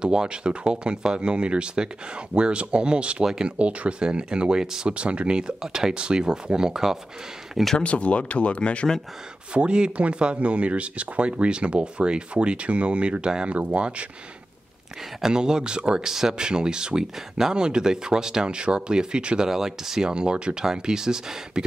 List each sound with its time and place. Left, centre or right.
0.0 s speech: right
7.7 s speech: left
9.5 s speech: right
15.2 s speech: centre
16.1 s speech: centre
20.1 s speech: right